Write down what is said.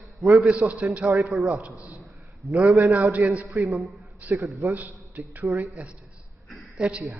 vobis ostentare paratus, nomen audiens primum, sicut vos dicturi estis. Etiam.